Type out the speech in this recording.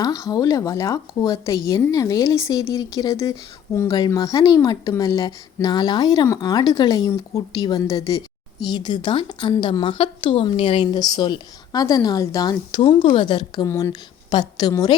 ஹவுல வலா குவத்த என்ன வேலை செய்திருக்கிறது? உங்கள் மகனை மட்டுமல்ல, 4000 ஆடுகளையும் கூட்டி வந்தது. இதுதான் அந்த மகத்துவம் நிறைந்த சொல். அதனால் தான் தூங்குவதற்கு முன் 10 முறை.